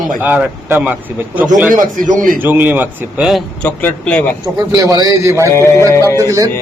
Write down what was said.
ভাই। আর একটা মাক্সি ভাই। জঙ্গলি মাক্সি, জঙ্গলি। জঙ্গলি মাক্সি, হ্যাঁ, chocolate flavour. Chocolate flavour. এই যে ভাই, আপনি দিলেন।